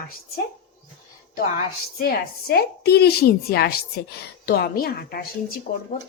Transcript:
আসছে। তো আসছে আসছে 30 ইঞ্চি আসছে। তো আমি 28 ইঞ্চি করব।